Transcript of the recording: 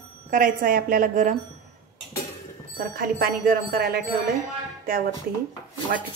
करायचं आहे आपल्याला गरम. तर खाली पाणी गरम करायला ठेवलं आहे, त्यावरती वाटी.